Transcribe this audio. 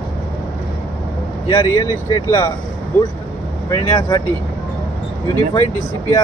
या रिअल इस्टेटला बूस्ट मिळण्यासाठी युनिफाईड DCPR.